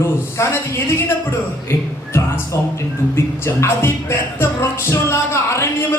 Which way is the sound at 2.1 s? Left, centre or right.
Left.